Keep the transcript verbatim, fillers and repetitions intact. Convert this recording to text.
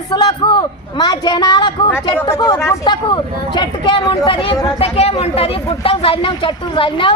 మనుషులకు, మా జనాలకు, చెట్టుకు గుట్టకు, చెట్టుకేముంటది, గుట్టకేముంటది? గుట్టకు చల్లినాం, చెట్టుకు చల్లినాం.